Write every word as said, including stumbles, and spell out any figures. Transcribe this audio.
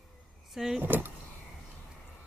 So.